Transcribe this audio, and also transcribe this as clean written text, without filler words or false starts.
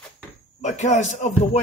because of the way